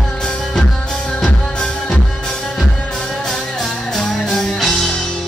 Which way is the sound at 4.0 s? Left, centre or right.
Centre.